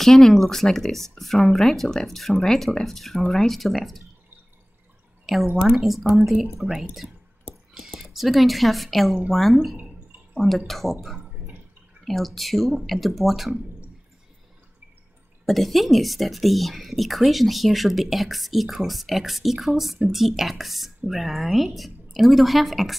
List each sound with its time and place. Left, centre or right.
0.0 s a woman's voice: centre
5.2 s a sound: centre
5.6 s a woman's voice: centre
15.4 s a woman's voice: centre